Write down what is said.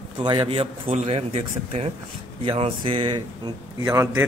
तो भाई अभी आप खोल रहे हैं, देख सकते हैं यहाँ से, यहाँ देख।